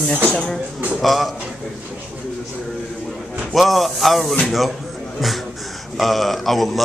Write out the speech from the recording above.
Next summer? Well, I don't really know. I would love.